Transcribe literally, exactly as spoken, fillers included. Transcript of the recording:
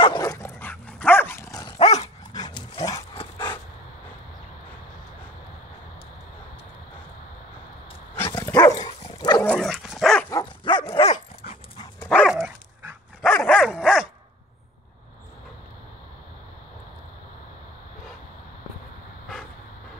(no speech)